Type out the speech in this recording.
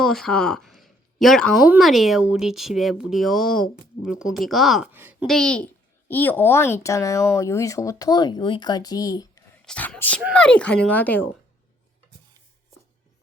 4, 19마리예요. 우리 집에 무려 물고기가. 근데 이 어항 있잖아요. 여기서부터 여기까지 30마리 가능하대요.